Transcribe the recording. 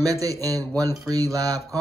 Method and one free live call.